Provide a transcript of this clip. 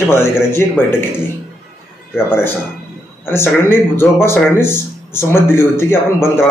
पदाधिकाऱ्यांची एक बैठक घेतली व्यापाऱ्यासह आणि सगळ्यांनी, जवळपास सगळ्यांनीच संमती दिली होती की आपण बंद.